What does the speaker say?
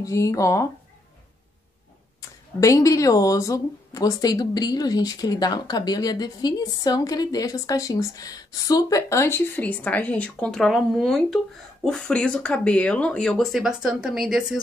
Ó. Bem brilhoso. Gostei do brilho, gente, que ele dá no cabelo e a definição que ele deixa os cachinhos. Super anti-frizz, tá, gente? Controla muito o frizz do cabelo e eu gostei bastante também desse.